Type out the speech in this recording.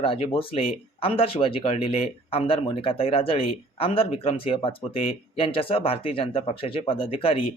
राजे भोसले, आमदार शिवाजी कर्डिले, आमदार मोनिकाताई राजळे, आमदार विक्रमसिंह पाचपुते यांच्यासह भारतीय जनता पक्षाचे पदाधिकारी.